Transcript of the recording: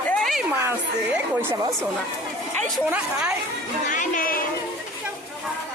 এই মারছে কইসা বা সোনা, এই সোনা, আয়।